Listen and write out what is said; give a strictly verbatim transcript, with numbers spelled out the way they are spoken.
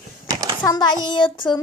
Sandalyeye atın.